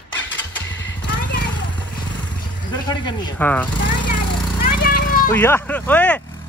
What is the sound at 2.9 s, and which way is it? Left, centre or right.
Speech, centre.